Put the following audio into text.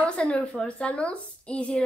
Estamos en Forzanos y si